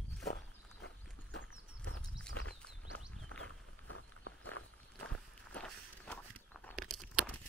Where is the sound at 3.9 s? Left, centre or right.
Left.